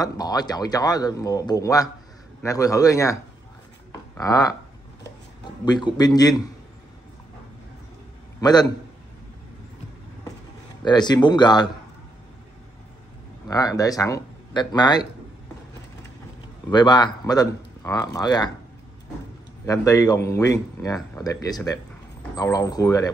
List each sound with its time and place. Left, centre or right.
0.0 s speech: centre
3.9 s a sound: centre
5.7 s speech: centre
8.4 s speech: centre
10.9 s speech: centre
13.5 s speech: centre
16.6 s speech: centre
19.6 s speech: centre